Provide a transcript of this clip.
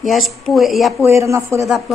E a poeira na folha da planta.